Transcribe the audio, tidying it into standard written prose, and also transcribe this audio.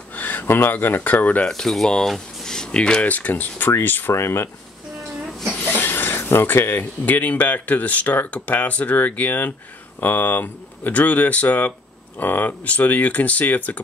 I'm not going to cover that too long. You guys can freeze frame it. Okay, getting back to the start capacitor again. I drew this up so that you can see if the